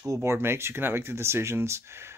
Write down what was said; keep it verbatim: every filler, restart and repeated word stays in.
School board makes. You cannot make the decisions.